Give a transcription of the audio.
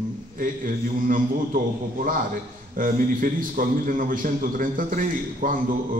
E di un voto popolare. Mi riferisco al 1933, quando